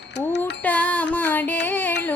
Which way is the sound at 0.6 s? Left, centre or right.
Centre.